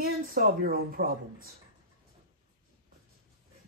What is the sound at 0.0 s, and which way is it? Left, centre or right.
A woman's voice, right.